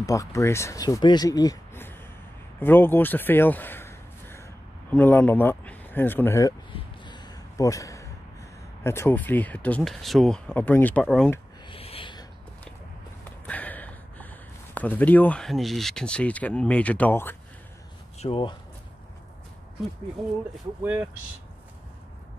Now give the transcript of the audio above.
Back brace. So basically, if it all goes to fail, I'm gonna land on that and it's gonna hurt, but let's hopefully it doesn't. So I'll bring this back round for the video, and as you can see, it's getting major dark. So truth be told, if it works,